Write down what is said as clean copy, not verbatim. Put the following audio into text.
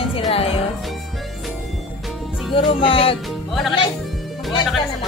Si Rayo. Siguro mag-live ka na lang.